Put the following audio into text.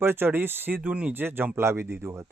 પર ચડી સીધું નીચે ઝંપલાવી દીધું હતું.